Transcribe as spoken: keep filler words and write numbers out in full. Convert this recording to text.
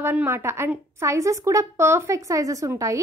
అనమాట. And sizes కూడా perfect sizes ఉంటాయి.